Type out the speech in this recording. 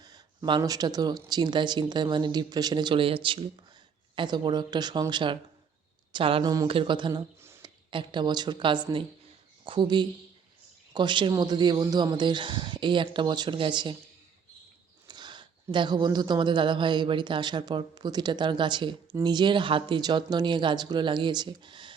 মানুষটা তো চিন্তায় চিন্তায় মানে ডিপ্রেশনে চলে যাচ্ছিলো। এত বড় একটা সংসার চালানো মুখের কথা না, একটা বছর কাজ নেই, খুবই কষ্টের মধ্যে দিয়ে বন্ধু আমাদের এই একটা বছর গেছে। দেখো বন্ধু, তোমাদের দাদাভাই এই বাড়িতে আসার পর প্রতিটা তার গাছে নিজের হাতে যত্ন নিয়ে গাছগুলো লাগিয়েছে।